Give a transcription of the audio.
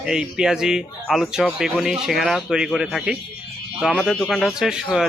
এই পেঁয়াজি, আলুর চপ, বেগুনি, সিঙ্গারা তৈরি করে থাকি। তো আমাদের দোকানটা হচ্ছে